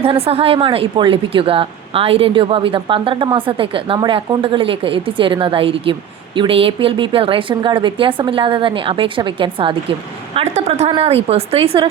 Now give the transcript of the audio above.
ധനസഹായമാണ് ഇപ്പോൾ ലഭിക്കുക. 1000 രൂപ വീതം 12 മാസത്തേക്ക് നമ്മുടെ അക്കൗണ്ടുകളിലേക്ക് എത്തിച്ചേരുന്നതായിരിക്കും. ഇവിടെ APL, BPL ration card വ്യത്യാസമില്ലാതെ തന്നെ അപേക്ഷ വയ്ക്കാൻ സാധിക്കും. അടുത്ത പ്രധാന അറിയിപ്പ് സ്ത്രീ സുരക്ഷ.